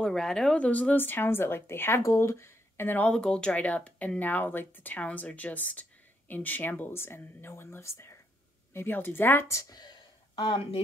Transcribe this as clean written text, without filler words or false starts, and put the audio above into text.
Colorado. Those are those towns that like they had gold and then all the gold dried up and now like the towns are just in shambles and no one lives there. Maybe I'll do that. Maybe